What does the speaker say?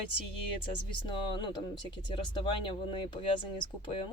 Емоції, це, звісно, ну там всякі ці розставання, вони пов'язані з купою.